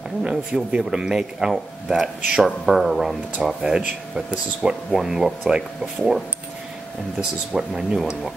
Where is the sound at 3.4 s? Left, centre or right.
Centre.